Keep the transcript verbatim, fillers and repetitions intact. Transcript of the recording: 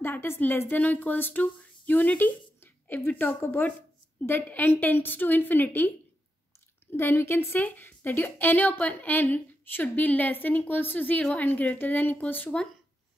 That is less than or equals to unity. If we talk about that n tends to infinity, then we can say that your n upon n should be less than equals to zero and greater than equals to one.